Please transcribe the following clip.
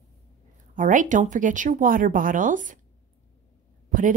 All right, don't forget your water bottles. Put it